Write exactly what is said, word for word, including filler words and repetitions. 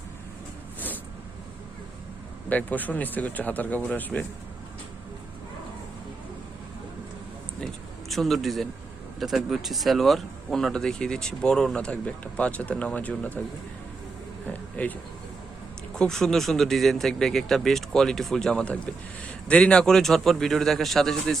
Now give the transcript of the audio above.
Back portion, নিচ থেকে হচ্ছে হাতার কাপড় আসবে। এই যে সুন্দর ডিজাইন। এটা থাকবে হচ্ছে সালোয়ার। ওড়নাটা দেখিয়ে দিচ্ছি, বড় ওড়না থাকবে একটা, পাঁচ হাতের নামাজি ওড়না থাকবে। হ্যাঁ, এই যে খুব সুন্দর সুন্দর ডিজাইন থাকবে, এক একটা best quality full জামা থাকবে। দেরি না করে ঝটপট ভিডিওটি দেখার সাথে সাথে।